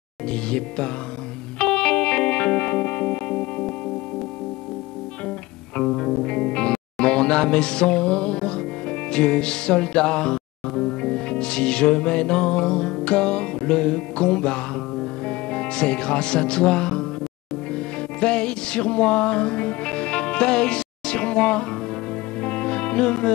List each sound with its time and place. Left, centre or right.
0.3 s speech: left
1.6 s music: left
5.8 s speech: centre
17.7 s music: left